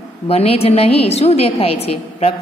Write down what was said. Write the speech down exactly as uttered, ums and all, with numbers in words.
બને જ નહીં. શું દેખાય છે?